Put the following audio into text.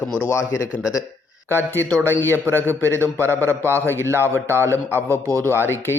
உருவாகியிருக்கின்றது. கட்சி தொடங்கிய பிறகு பெரிதும் பரபரப்பாக இல்லாவிட்டாலும் அவ்வப்போது அறிக்கை,